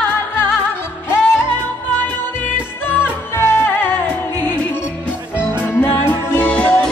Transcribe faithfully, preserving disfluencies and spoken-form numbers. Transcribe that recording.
E un paio di stornelli. Tornano.